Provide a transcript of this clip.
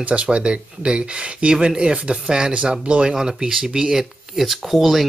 That's why they even if the fan is not blowing on the PCB, it's cooling.